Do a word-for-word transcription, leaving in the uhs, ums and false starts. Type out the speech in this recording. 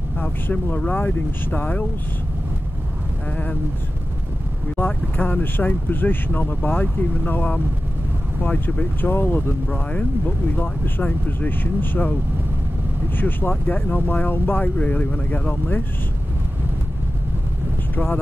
Have similar riding styles, and we like the kind of same position on a bike, even though I'm quite a bit taller than Brian, but we like the same position, so it's just like getting on my own bike really when I get on this. Let's try